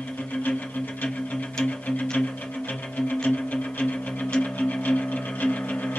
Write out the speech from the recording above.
(no speech)